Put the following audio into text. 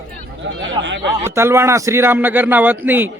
તલવાણા શ્રીરામનગરના વતની.